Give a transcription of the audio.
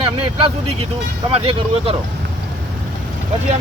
અમને એટલા સુધી કીધું, તમારે જે કરવું એ કરો. પછી.